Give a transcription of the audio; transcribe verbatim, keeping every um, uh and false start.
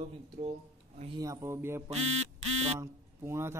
મિત્રો, અહીં આપણો બે પોઈન્ટ ત્રણ પૂર્ણ.